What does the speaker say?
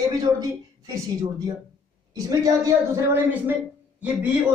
भी जोड़ दी, फिर सी जोड़ दिया। इसमें क्या किया दूसरे वाले में, इसमें ये बी और।